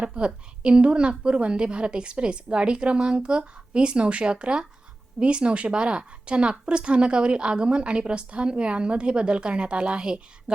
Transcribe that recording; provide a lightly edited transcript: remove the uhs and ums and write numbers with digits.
मार्फत इंदूर नागपूर वंदे भारत एक्सप्रेस गाडी क्रमांक 20911, 20912च्या नागपूर स्थानकावरील आगमन आणि प्रस्थान वेळांमध्ये बदल करण्यात आला आहे.